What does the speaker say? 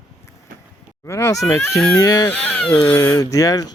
Ömer Asım, etkinliğe diğer